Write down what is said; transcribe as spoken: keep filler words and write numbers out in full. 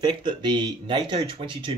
Effect that the NATO twenty-two.